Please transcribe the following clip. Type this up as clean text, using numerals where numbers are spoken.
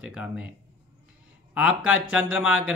में। आपका चंद्रमा ग्रह।